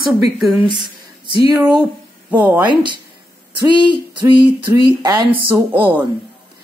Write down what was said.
Becomes 0.333 and so on.